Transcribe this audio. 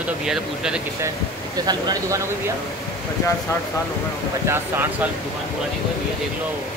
तो भैया तो पूछ रहे थे कितने कितने साल पुरानी दुकान हो गई भैया? 50-60 साल हो गए। 50-60 साल दुकान पुरानी हो गई भैया, देख लो।